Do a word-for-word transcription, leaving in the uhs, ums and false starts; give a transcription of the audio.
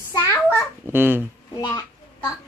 Sáu á. Ừ. Là có.